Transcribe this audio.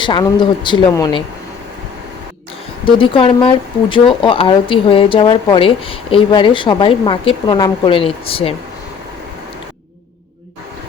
আনন্দ হচ্ছিল মনে। দধিকর্মার পুজো ও আরতি হয়ে যাওয়ার পরে এইবারে সবাই মাকে প্রণাম করে নিচ্ছে।